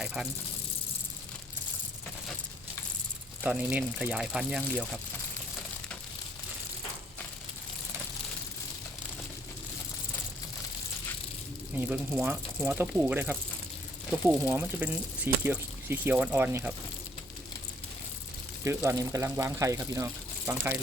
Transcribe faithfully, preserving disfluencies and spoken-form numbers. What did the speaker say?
ายพันธุ์ ตอนนี้เน้นขยายพันธุ์อย่างเดียวครับ นี่เบิ้งหัวหัวตัวผู้ก็ได้ครับ ตัวผู้หัวมันจะเป็นสีเขียวสีเขียวอ่อนๆนี่ครับ คือตอนนี้มันกำลังวางไข่ครับพี่น้องวางไข่